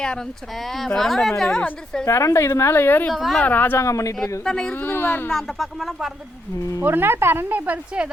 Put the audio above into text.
ஆரம்பிச்சிடும். பிரண்டை மேலே ஏறி. பிரண்டை இது மேலே ஏறி ஃபுல்லாக ராஜாங்கம் பண்ணிட்டு இருக்குது. எத்தனை இருக்குது பாருங்க, அந்த பக்கமெல்லாம் பறந்துட்டு. ஒரு நாள் பிரண்டை பறிச்சு.